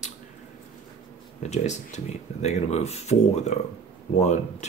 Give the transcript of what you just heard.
Adjacent to me. And they're going to move 4 though. 1,